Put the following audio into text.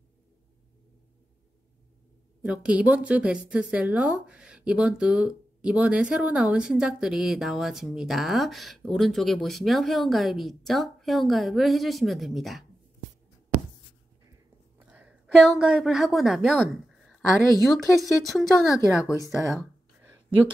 이렇게 이번 주 베스트셀러, 이번에 새로 나온 신작들이 나와집니다. 오른쪽에 보시면 회원가입이 있죠? 회원가입을 해주시면 됩니다. 회원가입을 하고 나면 아래 유캐시 충전하기라고 있어요.